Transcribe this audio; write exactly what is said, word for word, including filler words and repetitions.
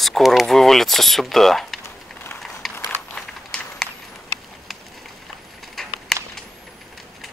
Скоро вывалится сюда.